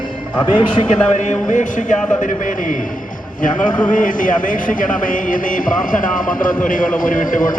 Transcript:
അപേക്ഷിക്കുന്നവരെ ഉപേക്ഷിക്കാത്ത തിരുമേനി ഞങ്ങൾക്ക് വേണ്ടി അപേക്ഷിക്കണമേ എന്നീ പ്രാർത്ഥനാ മന്ത്രധ്വനികളും ഉരുവിട്ടുകൊണ്ട്.